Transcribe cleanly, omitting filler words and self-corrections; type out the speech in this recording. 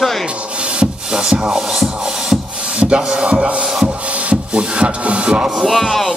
Das Haus. Das Haus. Und hat und Glas. Wow.